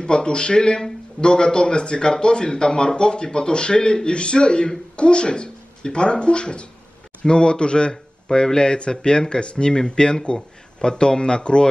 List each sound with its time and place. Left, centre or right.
0.0 s a man's voice: left
7.9 s a sound: left
8.5 s a man's voice: left